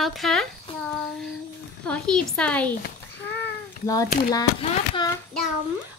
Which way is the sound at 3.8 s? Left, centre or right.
Centre.